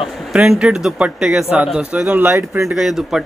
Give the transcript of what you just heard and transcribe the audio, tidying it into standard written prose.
Printed दुपट्टे के साथ दोस्तों, एकदम लाइट प्रिंट का ये दुपट्टा।